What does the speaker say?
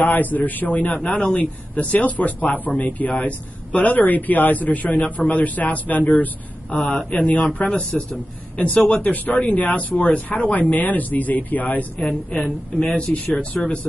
That are showing up, not only the Salesforce platform APIs, but other APIs that are showing up from other SaaS vendors and the on-premise system. And so what they're starting to ask for is, how do I manage these APIs and manage these shared services?